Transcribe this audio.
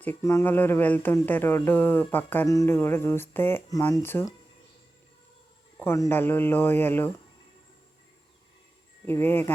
చిక్మంగళూరు వెళ్తుంటే రోడ్డు పక్క నుండి కూడా చూస్తే మంచు, కొండలు, లోయలు ఇవే.